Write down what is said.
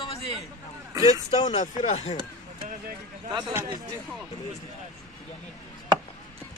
کیچ تاو ناصره.